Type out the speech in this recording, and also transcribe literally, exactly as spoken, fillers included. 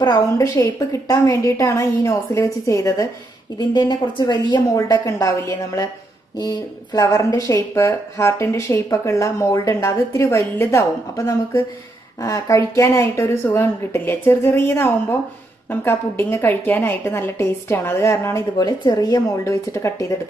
Round shape കിട്ടാൻ വേണ്ടിയിട്ടാണ് ഈ നോസിൽ വെച്ച് ചെയ്തത്. ഇതിന്റെ തന്നെ കുറച്ച് വലിയ മോൾഡൊക്കെ ഉണ്ടാവില്ലേ, നമ്മൾ ഈ ഫ്ലവറിന്റെ ഷേപ്പ്, ഹാർട്ടിന്റെ ഷേപ്പൊക്കെ ഉള്ള മോൾഡ് ഉണ്ട്, അത് ഇത്തിരി വലുതാവും. അപ്പൊ നമുക്ക് കഴിക്കാനായിട്ടൊരു സുഖം കിട്ടില്ല. ചെറിയ ചെറിയതാവുമ്പോൾ നമുക്ക് ആ പുഡിങ് കഴിക്കാനായിട്ട് നല്ല ടേസ്റ്റാണ്. അത് കാരണമാണ് ഇതുപോലെ ചെറിയ മോൾഡ് വെച്ചിട്ട് കട്ട് ചെയ്തെടുത്തത്.